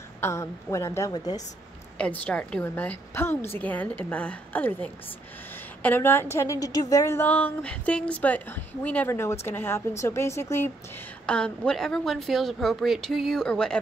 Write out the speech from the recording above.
When I'm done with this and start doing my poems again and my other things. And I'm not intending to do very long things, but we never know what's going to happen. So basically, whatever one feels appropriate to you or whatever.